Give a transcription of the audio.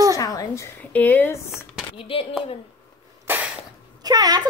Challenge is you didn't even try not to.